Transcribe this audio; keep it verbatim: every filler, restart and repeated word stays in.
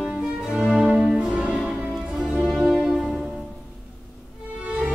(no speech)